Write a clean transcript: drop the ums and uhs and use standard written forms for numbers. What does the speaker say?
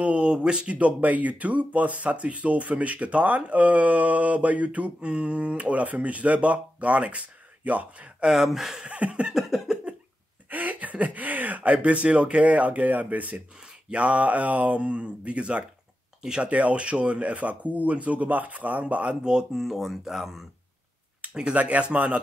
Whisky Dog bei YouTube, was hat sich so für mich getan bei YouTube oder für mich selber? Gar nichts. Ja, ein bisschen, okay, ein bisschen. Ja, wie gesagt, ich hatte ja auch schon FAQ und so gemacht, Fragen beantworten und wie gesagt, erstmal